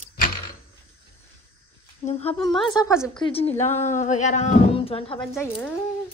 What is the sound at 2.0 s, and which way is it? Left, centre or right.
Speech, centre.